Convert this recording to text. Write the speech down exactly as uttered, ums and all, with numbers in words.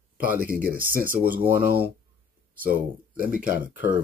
Probably can get a sense of what's going on. So let me kind of curve.